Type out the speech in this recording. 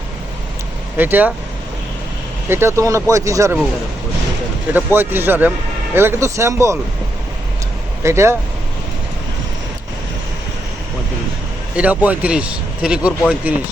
এটা তো মনে হয় 35 RM, এটা 35 RM। এগুলো কিন্তু স্যাম্পল। এটা 35, এটা 35, 3 কোর 35।